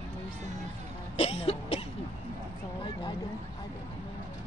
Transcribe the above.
No, it's all I don't know.